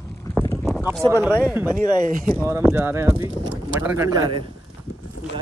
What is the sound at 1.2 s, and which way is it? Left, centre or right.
Speech, centre.